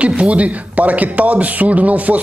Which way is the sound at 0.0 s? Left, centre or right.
Right.